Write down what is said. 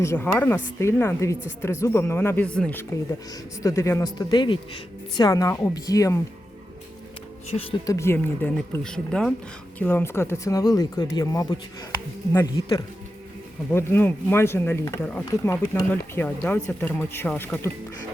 Дуже гарна, стильна, дивіться, з тризубом, але вона без знижки йде. 199. Ця на об'єм. Що ж тут об'єм ніде не пишуть, да? Хотіла вам сказати, це на великий об'єм, мабуть, на літр. Або, ну, майже на літр, а тут, мабуть, на 0,5, да, оця термочашка. Тут.